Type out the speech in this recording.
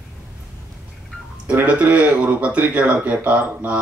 என்னிடத்திலே ஒரு பத்திரிகையாளர் கேட்டார், நான்